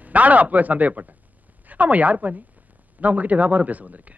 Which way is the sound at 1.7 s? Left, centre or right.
Right.